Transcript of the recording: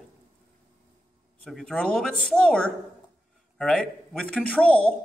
So if you throw it a little bit slower, all right, with control,